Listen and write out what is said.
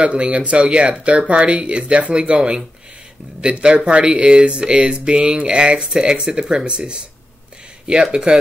Juggling. And so, yeah, the third party is definitely going. The third party is being asked to exit the premises. Yep, because